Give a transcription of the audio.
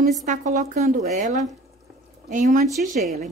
Vamos estar colocando ela em uma tigela.